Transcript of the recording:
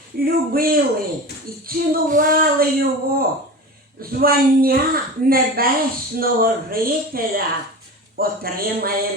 Любили і цінували його. Звання небесного жителя отримає.